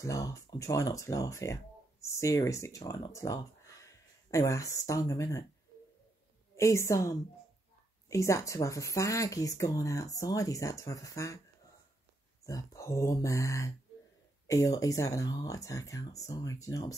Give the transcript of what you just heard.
Laugh. I'm trying not to laugh here. Seriously trying not to laugh. Anyway, I stung him, innit? He's had to have a fag. He's gone outside. He's had to have a fag. The poor man. He's having a heart attack outside. You know what I'm